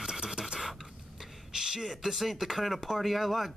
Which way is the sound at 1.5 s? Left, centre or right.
Centre.